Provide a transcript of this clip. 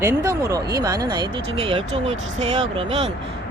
랜덤으로 이 많은 아이들 중에 10종을 주세요 그러면.